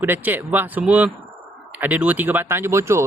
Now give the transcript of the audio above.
Aku dah check valve semua, ada 2-3 batang je bocor.